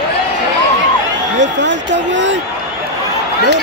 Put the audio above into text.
No es falta, güey. No.